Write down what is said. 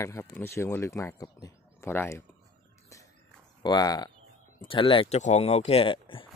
นะครับไม่เชิงว่าลึกมากครับนี่พอได้ครับ เพราะว่า ชั้นแรกเจ้าของเอาแค่